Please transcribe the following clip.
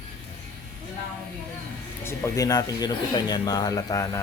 Kasi pag di natin ginupitan yan, mahalata na.